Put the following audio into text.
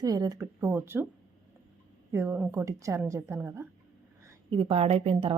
వేరేది పెట్టుకోవచ్చు. ఇది ఇంకోటి ఇచ్చారని చెప్పాను కదా, ఇది పాడైపోయిన తర్వాత.